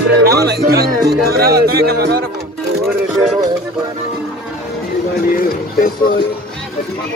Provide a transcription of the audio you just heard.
Graba, tú el camarógrafo. Porque no es y valiente soy.